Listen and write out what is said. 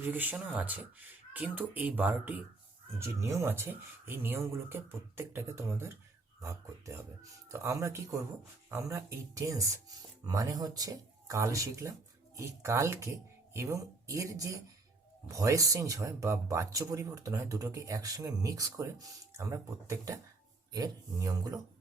মডিফিকেশনও আছে, কিন্তু এই 12টি যে নিয়ম আছে, এই নিয়মগুলোকে প্রত্যেকটাকে তোমাদের ভাগ করতে হবে। তো আমরা কি করব? আমরা এই টেন্স মানে হচ্ছে কাল শিখলাম, এই কালকে এবং এর যে ভয়েস চেঞ্জ হয় বা বাচ্য পরিবর্তন হয়, দুটোকে একসঙ্গে মিক্স করে আমরা প্রত্যেকটা এর নিয়মগুলো।